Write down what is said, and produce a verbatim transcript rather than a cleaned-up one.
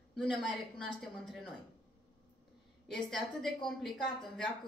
Nu ne mai recunoaștem între noi. Este atât de complicat în veacul